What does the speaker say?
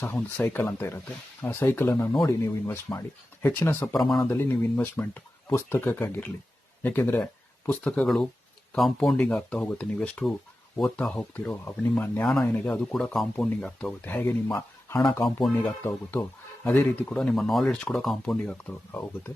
ಸಹ ಒಂದು ಸೈಕಲ್ ಅಂತ ಇರುತ್ತೆ. ಆ ಸೈಕಲನ್ನು ನೋಡಿ ನೀವು ಇನ್ವೆಸ್ಟ್ ಮಾಡಿ. ಹೆಚ್ಚಿನ ಪ್ರಮಾಣದಲ್ಲಿ ನೀವು ಇನ್ವೆಸ್ಟ್ಮೆಂಟ್ ಪುಸ್ತಕಕ್ಕಾಗಿರಲಿ, ಯಾಕೆಂದರೆ ಪುಸ್ತಕಗಳು ಕಾಂಪೌಂಡಿಂಗ್ ಆಗ್ತಾ ಹೋಗುತ್ತೆ. ನೀವೆಷ್ಟು ಓದ್ತಾ ಹೋಗ್ತೀರೋ ನಿಮ್ಮ ಜ್ಞಾನ ಏನಿದೆ ಅದು ಕೂಡ ಕಾಂಪೌಂಡಿಂಗ್ ಆಗ್ತಾ ಹೋಗುತ್ತೆ. ಹೇಗೆ ನಿಮ್ಮ ಹಣ ಕಾಂಪೌಂಡಿಂಗ್ ಆಗ್ತಾ ಹೋಗುತ್ತೋ ಅದೇ ರೀತಿ ಕೂಡ ನಿಮ್ಮ ನಾಲೆಡ್ಜ್ ಕೂಡ ಕಾಂಪೌಂಡಿಂಗ್ ಆಗ್ತಾ ಹೋಗುತ್ತೆ.